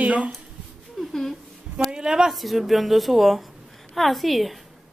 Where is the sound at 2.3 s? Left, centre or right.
Centre.